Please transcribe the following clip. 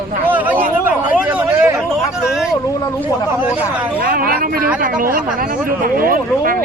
โอ้ยเขายิงกันฝั่งโน้นเขายิงฝั่งโน้น รู้รู้แล้วรู้หมดอะข้อมูลอะ หัวหน้าต้องไปดูฝั่งนู้นหัวหน้าต้องไปดูฝั่งนู้น รู้